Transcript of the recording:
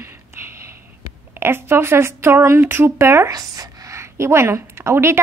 Estos Stormtroopers. Y bueno, ahorita.